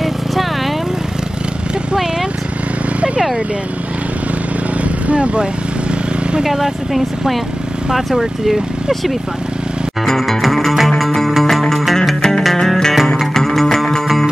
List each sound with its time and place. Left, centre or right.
5.0 s speech: right
6.4 s speech: centre
10.0 s music: centre